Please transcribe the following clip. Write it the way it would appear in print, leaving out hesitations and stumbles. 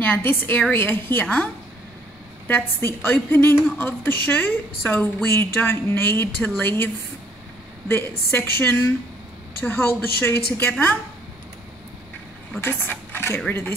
Now this area here, that's the opening of the shoe, so we don't need to leave the section to hold the shoe together. I'll just get rid of this.